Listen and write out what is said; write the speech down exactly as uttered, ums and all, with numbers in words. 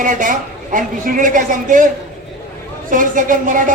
मराठा आणि दुसरीकडे काय सांगतोय? सरसकट मराठा.